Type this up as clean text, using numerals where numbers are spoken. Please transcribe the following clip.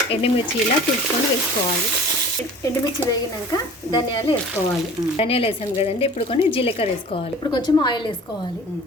ఎండుమిర్చి ఇలా తుంచుకొని వేసుకోవాలి. ఎండుమిర్చి వేగినాక ధనియాలు వేసుకోవాలి. ధనియాలు వేసాం కదండి, ఇప్పుడు కొన్ని జీలకర్ర వేసుకోవాలి. ఇప్పుడు కొంచెం ఆయిల్ వేసుకోవాలి.